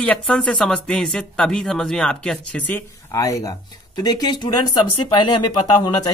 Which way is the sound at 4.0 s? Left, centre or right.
Left.